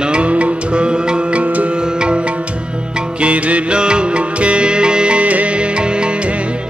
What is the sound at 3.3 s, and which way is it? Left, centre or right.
Music, right.